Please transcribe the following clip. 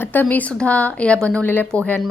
आता मी सुद्धा या बनवलेल्या पोह्यांमध्ये.